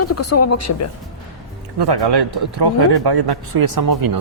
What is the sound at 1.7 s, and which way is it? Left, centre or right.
Speech, right.